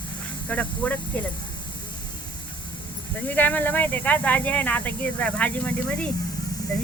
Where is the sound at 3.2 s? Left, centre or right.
Centre.